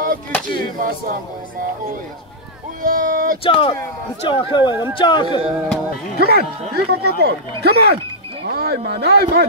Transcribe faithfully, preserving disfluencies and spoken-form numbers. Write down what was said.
Gijima sangoma oya. Mchahe, mchahe wena, mchahe. Come on, you go ball. Come on. Hayi man, hayi man.